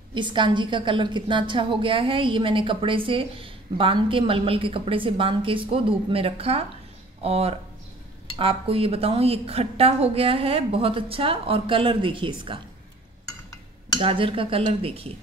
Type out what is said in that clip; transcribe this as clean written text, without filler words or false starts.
इस कांजी का कलर कितना अच्छा हो गया है। ये मैंने कपड़े से बांध के, मलमल के कपड़े से बांध के इसको धूप में रखा और आपको ये बताऊं ये खट्टा हो गया है बहुत अच्छा। और कलर देखिए इसका, गाजर का कलर देखिए।